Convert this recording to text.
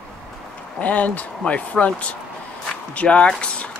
And my front jacks.